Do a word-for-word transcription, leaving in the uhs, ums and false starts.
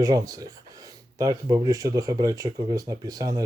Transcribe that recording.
Wierzących. Tak, bo w liście do Hebrajczyków jest napisane,